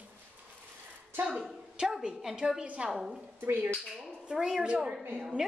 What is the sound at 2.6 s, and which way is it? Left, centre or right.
Speech, right.